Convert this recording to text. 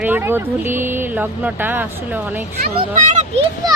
এই গোধূলি লগ্নটা আসলে অনেক সুন্দর।